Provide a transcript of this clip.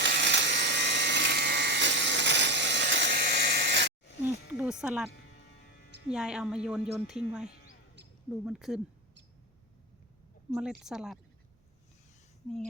ดูสลัด ยายเอามาโยนโยนทิ้งไว้ ดูมันขึ้น เมล็ดสลัด นี่ไง